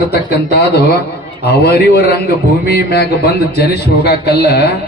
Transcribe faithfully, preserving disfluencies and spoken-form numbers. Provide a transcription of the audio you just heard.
ತಕ್ಕಂತಾದು ಅವರಿವರಂಗ ಭೂಮಿ ಮ್ಯಾಗ ಬಂದು ಜನಿಸ್ ಹೋಗಾಕಲ್ಲ.